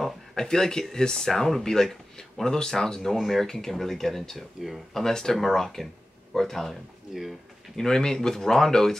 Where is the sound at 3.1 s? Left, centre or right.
Centre.